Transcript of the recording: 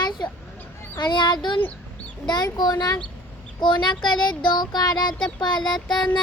आणि अजून जर कोणाकडे दो काढा तर परत.